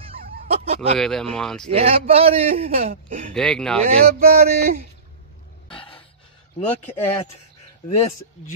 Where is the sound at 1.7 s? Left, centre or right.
Right.